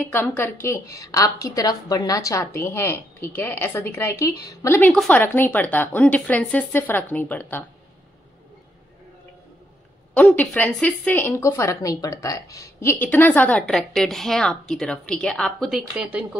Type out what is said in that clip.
कम करके आपकी तरफ बढ़ना चाहते हैं, ठीक है। ऐसा दिख रहा है कि मतलब इनको फर्क नहीं पड़ता, उन डिफरेंसेस से फर्क नहीं पड़ता, उन डिफरेंसेस से इनको फर्क नहीं पड़ता है। ये इतना ज्यादा अट्रैक्टेड है आपकी तरफ, ठीक है। आपको देखते हैं तो इनको